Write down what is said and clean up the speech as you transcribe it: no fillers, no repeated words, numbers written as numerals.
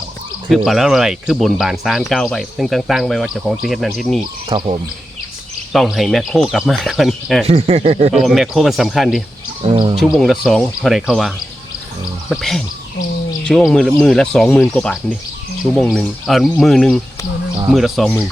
คือปลาไหลคือบนบานศาลกล่าวไว้ซึ่งต่างๆ ไว้ว่าเจ้าของสิเฮ็ดนั่นเฮ็ดนี่ ครับผม ต้องให้แมคโครกลับมาก่อน เพราะว่าแมคโครมันสำคัญดิ เออ ชั่วโมงละสองเท่าไหร่เขาว่า มันแพง โอ้ ชั่วโมงมือละ 20,000 กว่าบาทนี่ ชั่วโมงหนึ่ง มื้อหนึ่ง มื้อหนึ่ง มื้อละ 20,000